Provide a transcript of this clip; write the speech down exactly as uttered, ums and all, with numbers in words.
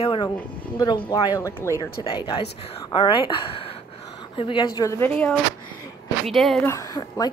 In a little while, like later today, guys. Alright. Hope you guys enjoyed the video. If you did, like.